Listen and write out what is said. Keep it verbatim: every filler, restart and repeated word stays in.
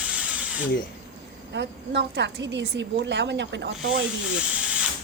นี่ แล้วนอกจากที่ DC Boost แล้วมันยังเป็น Auto ID อีก